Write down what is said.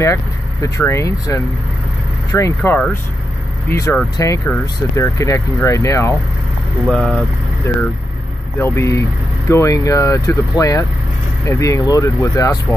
Connect the trains and train cars. These are tankers that they're connecting right now. They'll be going to the plant and being loaded with asphalt.